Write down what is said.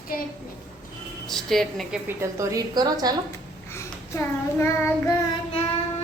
State ને capital તો read કરો, ચાલો. જનગણ.